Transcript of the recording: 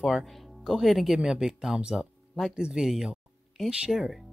Far, go ahead and give me a big thumbs up, like this video, and share it.